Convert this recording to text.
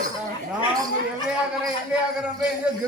நான் எங்க ஆகிறேன், எங்க ஆகிறேன், எங்க.